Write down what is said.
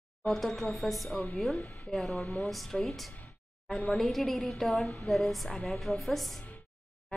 Orthotropous ovule, they are almost straight, and 180 degree turn, there is anatropous.